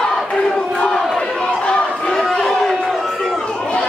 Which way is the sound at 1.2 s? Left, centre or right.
Centre.